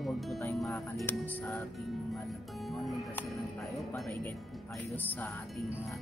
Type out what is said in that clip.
Huwag po tayong makakalimot sa ating mahal na Panginoon. Magdasal lang tayo para i-guide po tayo sa ating mga